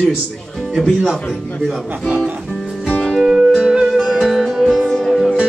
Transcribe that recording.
Seriously, it'd be lovely. It'd be lovely.